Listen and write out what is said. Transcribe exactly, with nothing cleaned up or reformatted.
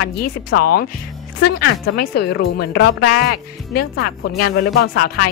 พันยี่สิบสอง ซึ่งอาจจะไม่สวยหรูเหมือนรอบแรก เนื่องจากผลงานวอลเลย์บอลสาวไทย